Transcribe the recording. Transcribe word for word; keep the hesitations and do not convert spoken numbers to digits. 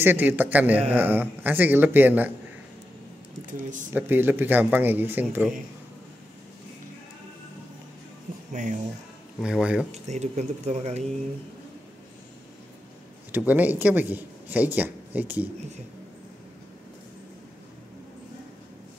Ditekan ya, Nah. heeh. Asik, lebih enak. Gitu wis. Lebih lebih gampang iki sing Pro. Oke. Uh, mewah. Mewah yo. Kita hidupkan untuk pertama kali. Hidupkannya iki apa iki? Kayak iki ya? Iki. Oke.